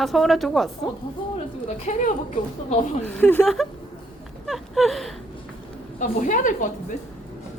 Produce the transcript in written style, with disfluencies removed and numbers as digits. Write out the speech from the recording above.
다 서울에 두고 왔어? 어, 다 서울에 두고 나 캐리어밖에 없어, 가방이. 나 뭐 해야 될 것 같은데?